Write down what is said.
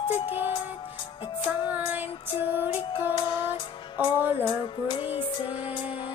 To get a time to record all our graces.